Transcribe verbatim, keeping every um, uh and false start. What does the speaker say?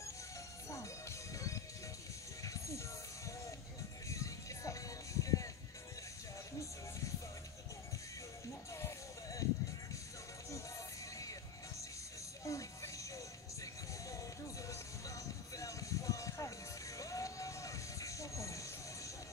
cinq, six, sept, huit, neuf, dix, onze, douze, treize, quatorze.